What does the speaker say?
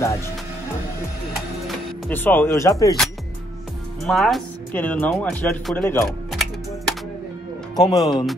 Pessoal, eu já perdi, mas, querendo ou não, atirar de fora é legal. Como eu não